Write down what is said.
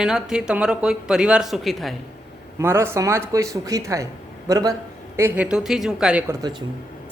મહેનતથી તમારો કોઈ પરિવાર સુખી થાય, મારો સમાજ કોઈ સુખી થાય, બરાબર? એ હેતુથી જ હું કાર્ય કરતો છું.